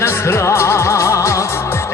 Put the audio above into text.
Страх.